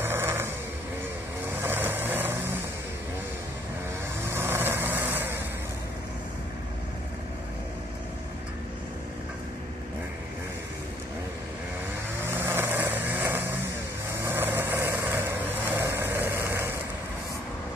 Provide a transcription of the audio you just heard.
(no speech)